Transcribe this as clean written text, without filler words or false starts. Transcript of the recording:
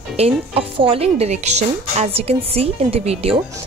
in a falling direction, as you can see in the video.